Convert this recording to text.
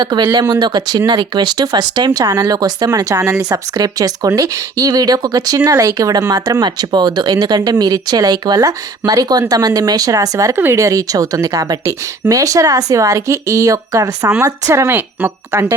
వెళ్ళే ముందు ఒక చిన్న request, first time ఛానల్లోకి వస్తే మన ఛానల్ని సబ్స్క్రైబ్ చేసుకోండి. ఈ వీడియోకి ఒక చిన్న లైక్ ఇవ్వడం మాత్రం మర్చిపోవద్దు. ఎందుకంటే మీరు ఇచ్చే లైక్ వల్ల మరికొంతమంది మేషరాశి వారికి వీడియో రీచ్ అవుతుంది కాబట్టి. మేషరాశి వారికి ఈ యొక్క సంవత్సరమే అంటే